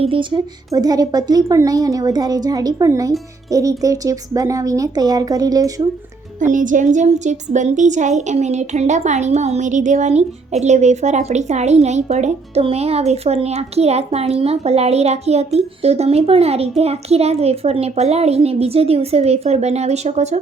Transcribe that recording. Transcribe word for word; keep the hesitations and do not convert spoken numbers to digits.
લીધી છે. વધારે પતલી પણ નહીં અને વધારે જાડી પણ નહીં, એ રીતે ચિપ્સ બનાવીને તૈયાર કરી લેશું. અને જેમ જેમ ચિપ્સ બનતી જાય એમ એને ઠંડા પાણીમાં ઉમેરી દેવાની, એટલે વેફર આપણી કાળી નહીં પડે. તો મેં આ વેફરને આખી રાત પાણીમાં પલાળી રાખી હતી. તો તમે પણ આ રીતે આખી રાત વેફરને પલાળીને બીજે દિવસે વેફર બનાવી શકો છો.